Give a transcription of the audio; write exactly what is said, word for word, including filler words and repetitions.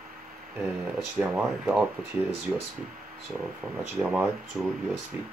Uh, H D M I, the output here is U S B. So from H D M I to U S B.